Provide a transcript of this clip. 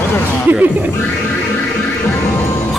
是。